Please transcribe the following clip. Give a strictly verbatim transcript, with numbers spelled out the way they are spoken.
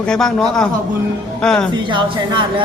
ใครบ้างน้องเอา ขอบคุณ อ่า ซีชาวชัยนาทและ